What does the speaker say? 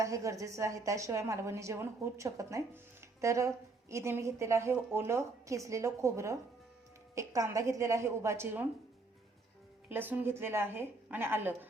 आहे गरजेचं आहे, त्याशिवाय मालवणी जेवण होऊच शकत नाही. तर इथे मी घेतलेलं आहे ओलं किसलेलं खोबरं, एक कांदा घेतलेला आहे उभा चिरून, लसूण घेतलेला आहे आणि आलं.